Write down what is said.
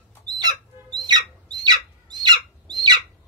(no speech)